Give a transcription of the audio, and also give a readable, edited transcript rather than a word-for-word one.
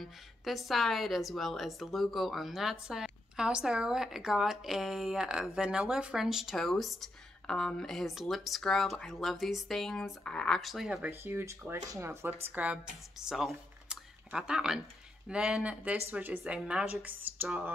This side, as well as the logo on that side. I also got a vanilla French toast, his lip scrub. I love these things. I actually have a huge collection of lip scrubs, so I got that one. Then this, which is a Magic Star.